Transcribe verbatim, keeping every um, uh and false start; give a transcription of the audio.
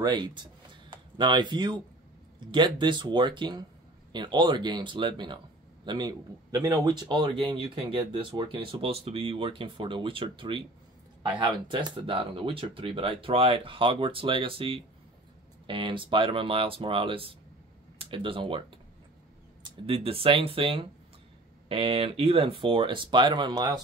Great. Now, if you get this working in other games, let me know. Let me let me know which other game you can get this working. It's supposed to be working for The Witcher three. I haven't tested that on The Witcher three, but I tried Hogwarts Legacy and Spider-Man Miles Morales. It doesn't work. It did the same thing, and even for a Spider-Man Miles